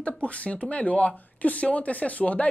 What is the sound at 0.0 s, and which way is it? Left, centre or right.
Speech, left.